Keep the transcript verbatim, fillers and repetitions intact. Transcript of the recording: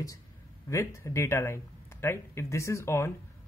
With data line, right? If this is on,